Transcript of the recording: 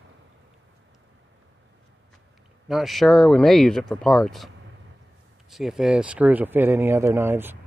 Not sure, we may use it for parts. See if the screws will fit any other knives.